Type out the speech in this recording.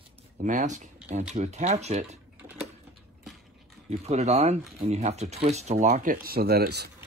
The mask, and to attach it, you put it on and you have to twist to lock it so that it's